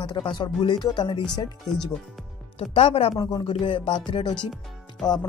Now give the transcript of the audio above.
ହାତରେ ପାସୱାର୍ଡ଼ ଭୁଲ ହେଇଥିବ, ତାହେଲେ ରିସେଟ୍ ହେଇଯିବ। ତ ତାପରେ ଆପଣ କ'ଣ କରିବେ? ବାର୍ଥ ଡେଟ୍ ଅଛି, ଆଉ ଆପଣ।